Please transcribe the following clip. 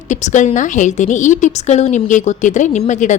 ಟಿಪ್ಸ್ಗಳನ್ನ ಹೇಳ್ತೀನಿ. ಈ ಟಿಪ್ಸ್ಗಳು ನಿಮಗೆ ಗೊತ್ತಿದ್ರೆ ನಿಮ್ಮ ಗಿಡದ